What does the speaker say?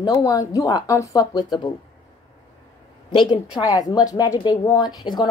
No one, you are unfuckwithable. They can try as much magic they want. It's going to